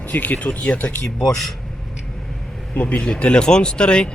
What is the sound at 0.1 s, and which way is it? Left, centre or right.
Speech, left.